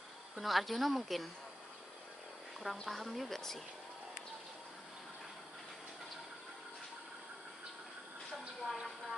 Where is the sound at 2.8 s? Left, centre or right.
Centre.